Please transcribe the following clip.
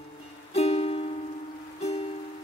(no speech)